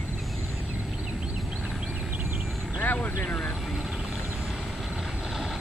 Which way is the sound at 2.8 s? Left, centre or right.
Left.